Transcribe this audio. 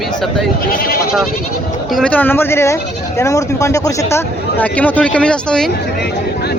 27. हा, ठीक आहे मित्रांनो, नंबर दिलेला आहे, त्या नंबरवर तुम्ही कॉन्टॅक्ट करू शकता. किंमत थोडी कमी जास्त होईल.